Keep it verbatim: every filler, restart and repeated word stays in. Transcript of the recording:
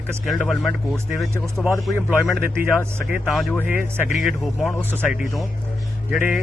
اک سکل ڈویلپمنٹ کورس دے وچ، اس توں بعد کوئی EMPLOYMENT دتی جا سکے، تاں جو ایہہ سیگریگیٹ ہو پاؤن اس سوسائٹی توں جیہڑے۔